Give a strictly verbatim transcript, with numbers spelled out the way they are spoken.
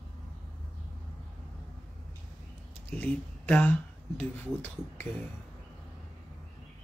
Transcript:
L'état de votre cœur.